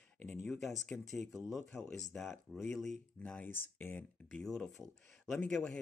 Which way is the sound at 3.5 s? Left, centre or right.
Left.